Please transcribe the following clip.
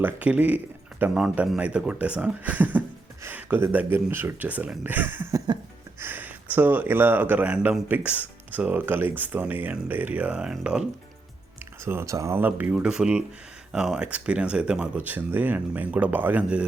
Luckily 10 on 10 అయితే కొట్టేసాం. కొద్ది దగ్గర నుంచి షూట్ చేసాలండి. సో ఇలా ఒక random pics, so కలీగ్స్తోని and area and all. So చాలా బ్యూటిఫుల్ ఎక్స్పీరియన్స్ అయితే మాకు వచ్చింది అండ్ మేము కూడా బాగా ఎంజాయ్.